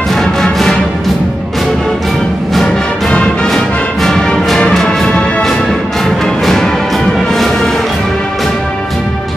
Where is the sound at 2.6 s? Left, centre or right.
Centre.